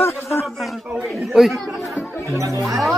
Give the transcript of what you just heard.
Uy.